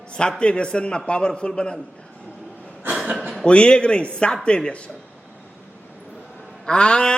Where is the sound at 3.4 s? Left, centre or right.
Centre.